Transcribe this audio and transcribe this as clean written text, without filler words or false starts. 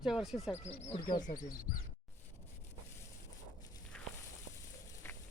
पुढच्या वर्षीसाठी. पुढच्या वर्षासाठी.